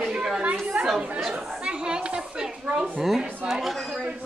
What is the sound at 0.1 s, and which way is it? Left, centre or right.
Chatter, centre.